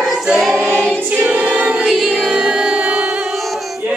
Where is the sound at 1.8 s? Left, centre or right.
Centre.